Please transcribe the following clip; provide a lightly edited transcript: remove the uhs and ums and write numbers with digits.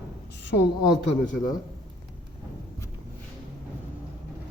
Sol alta mesela.